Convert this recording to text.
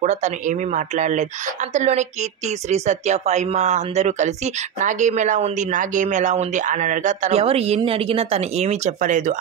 కూడా తను ఏమీ మాట్లాడలేదు. అంతలోనే కీర్తి, శ్రీ సత్య, ఫైమా అందరూ కలిసి నా గేమ్ ఎలా ఉంది, నా గేమ్ ఎలా ఉంది అని అనగా తను ఎవరు ఎన్ని అడిగినా తను ఏమీ చెప్పలేదు.